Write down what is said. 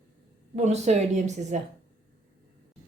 Bunu söyleyeyim size.